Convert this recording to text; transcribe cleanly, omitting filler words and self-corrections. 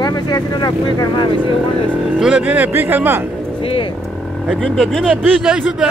Me sigue haciendo la cuica, hermano, me sigue jugando de sucio. ¿Tú le tienes pica al man? Sí. El quien te tiene pica, ahí se te